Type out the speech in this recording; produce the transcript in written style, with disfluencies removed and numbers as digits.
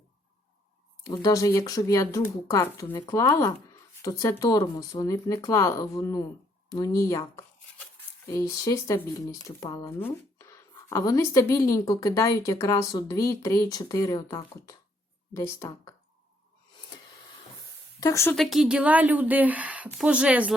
От навіть якщо б я другу карту не клала, то це тормоз, вони б не клали, ну ніяк. І ще й стабільність упала. Ну, а вони стабільненько кидають якраз у 2, 3, 4, отак от. Десь так. Так що такі діла, люди, по жезлам.